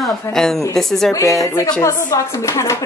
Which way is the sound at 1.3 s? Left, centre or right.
Left.